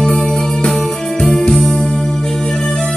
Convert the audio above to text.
(no speech)